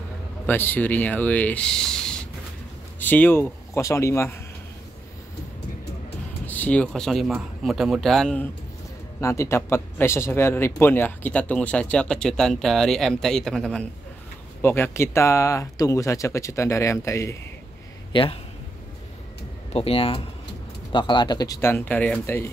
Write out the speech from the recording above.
Basurinya wis. See you 05. See you 05. Mudah-mudahan nanti dapat receiver ribbon ya. Kita tunggu saja kejutan dari MTI teman-teman. Pokoknya kita tunggu saja kejutan dari MTI ya. Pokoknya bakal ada kejutan dari MTI.